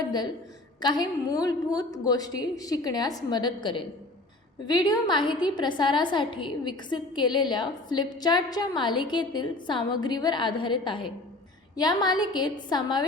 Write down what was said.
बद्दल काही मूलभूत गोष्टी शिकण्यास मदत करेल. व्हिडिओ माहिती प्रसारासाठी विकसित केलेल्या फ्लिपचार्टच्या मालिकेतील सामग्रीवर आधारित आहे. या मालिकेत समाविष्ट.